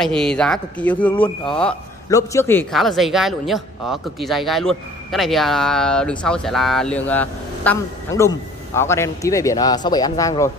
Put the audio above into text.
Này thì giá cực kỳ yêu thương luôn. Đó, lốp trước thì khá là dày gai luôn nhá. Đó, cực kỳ dày gai luôn. Cái này thì đường sau sẽ là liền tăm thắng đùm. Đó, con đen ký về biển 67 An Giang rồi.